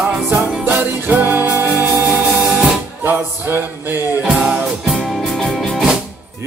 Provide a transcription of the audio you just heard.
Was andere können, das können wir auch.